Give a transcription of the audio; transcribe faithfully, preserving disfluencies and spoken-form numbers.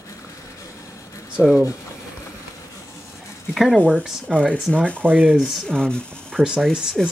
So it kind of works. Uh, it's not quite as um, precise as